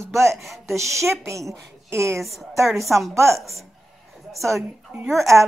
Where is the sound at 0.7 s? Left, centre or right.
Right.